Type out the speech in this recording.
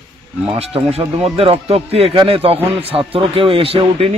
মাস্টারমশাইদের মধ্যে রক্তারক্তি এখানে তখন ছাত্র কেউ এসে উঠেনি।